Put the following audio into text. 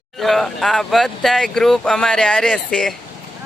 જો આ બધાય ગ્રુપ અમારે હારે છે.